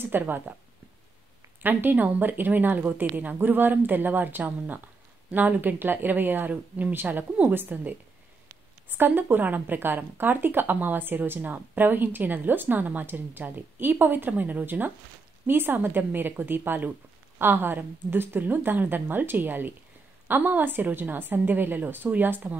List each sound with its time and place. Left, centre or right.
0.0 s a woman's voice: right
1.6 s a woman's voice: right